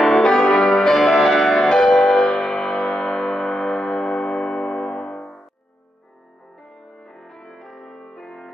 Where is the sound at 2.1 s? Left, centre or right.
Centre.